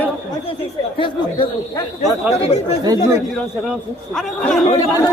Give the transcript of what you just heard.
Facebook.